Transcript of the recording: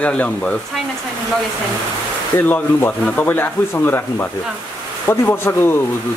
ल्याउनु भयो? छैन छैन, लगेको छैन। ए, लग्नु भएको थिएन, तपाईँले आफैसँग राख्नु भएको थियो। कति वर्षको?